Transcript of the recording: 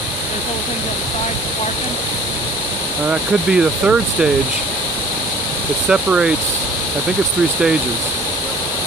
Those little things on the side for parking. That could be the third stage. It separates, I think it's three stages.